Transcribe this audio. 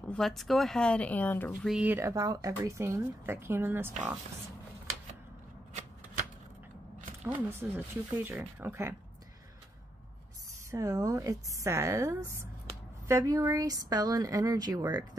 Let's go ahead and read about everything that came in this box. Oh, this is a two-pager. Okay. So it says, February spell and energy work.